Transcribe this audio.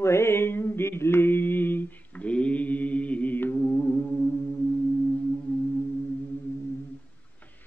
Uendelig Deo.